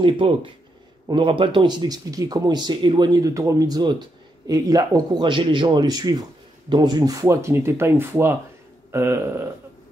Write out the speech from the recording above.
Époque. On n'aura pas le temps ici d'expliquer comment il s'est éloigné de Torah Mitzvot et il a encouragé les gens à le suivre dans une foi qui n'était pas une foi.